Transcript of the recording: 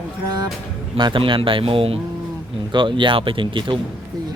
ครับ มาทำงานบ่ายโมง ก็ยาวไปถึงกี่ทุ่ม 4